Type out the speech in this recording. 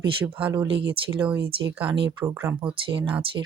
বেশি ভালো লেগেছিল এই যে গানের প্রোগ্রাম হচ্ছে, নাচের।